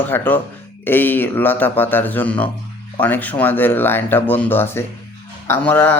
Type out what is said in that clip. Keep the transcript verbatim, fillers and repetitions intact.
ছোটোখাটো এই লতা পাতার জন্য অনেক সময় ধরে লাইনটা বন্ধ আছে। আমরা।